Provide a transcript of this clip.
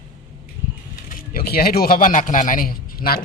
เดี๋ยวเคลียร์ให้ดูครับว่าหนักขนาดไหนนี่หนัก